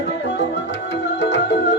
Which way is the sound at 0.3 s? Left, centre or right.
Left.